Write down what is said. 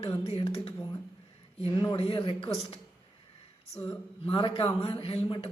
வந்து எடுத்துக்கிட்டு போங்க, என்னுடைய ரெக்வஸ்ட். ஸோ மறக்காமல் ஹெல்மெட்டை.